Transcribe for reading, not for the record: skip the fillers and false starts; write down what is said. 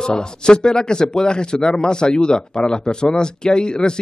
Se espera que se pueda gestionar más ayuda para las personas que ahí residen.